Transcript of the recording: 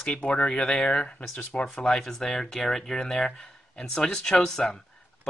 Skateboarder, you're there. Mr. Sport for Life is there. Garrett, you're in there. And so I just chose some.